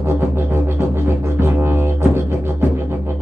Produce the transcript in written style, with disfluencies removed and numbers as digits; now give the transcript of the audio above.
(no speech)